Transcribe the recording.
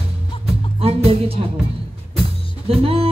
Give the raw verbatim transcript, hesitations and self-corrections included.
An der Gitarre. The Man.